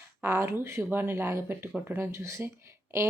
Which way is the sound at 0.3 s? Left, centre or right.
Right.